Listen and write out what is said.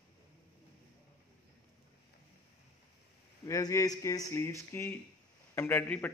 ये इसके स्लीव्स की एम्ब्रॉयडरी।